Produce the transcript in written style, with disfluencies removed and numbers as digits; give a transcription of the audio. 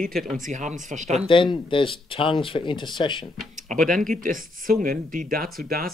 Und sie haben es verstanden. But then there's tongues for intercession. Aber dann gibt es Zungen, die dazu da